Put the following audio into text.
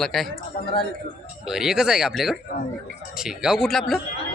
काय? 15 लिटर. बरं, एकच आहे का आपल्याकडं? ठीक. गाव कुठलं आपलं?